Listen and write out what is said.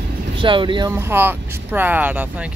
Sodium Hawks Pride, I think.